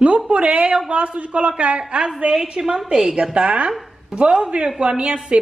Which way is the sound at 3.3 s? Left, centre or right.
Right.